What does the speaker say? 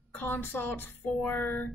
Consults for.